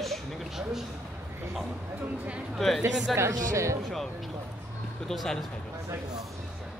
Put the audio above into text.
取那个值就好了。中间。对，因为在这个值中间不需要乘，就都 satisfy 就好了。